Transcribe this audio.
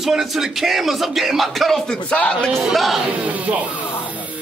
Running to the cameras. I'm getting my cut off the top. Nigga, stop. Go.